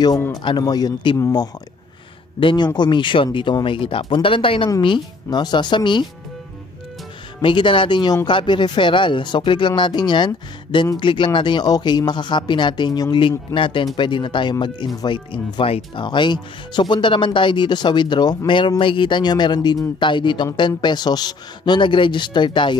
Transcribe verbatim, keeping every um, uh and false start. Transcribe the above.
Yung ano mo, yung team mo. Then yung commission dito mo makikita. Punta lang tayo ng Me, no? Sa, sa Me, makikita natin yung copy referral. So click lang natin yan. Then click lang natin yung okay, makakopy natin yung link natin. Pwede na tayo mag-invite invite. Okay? So punta naman tayo dito sa withdraw. Meron, makikita nyo, meron din tayo ditong ten pesos no nag-register tayo.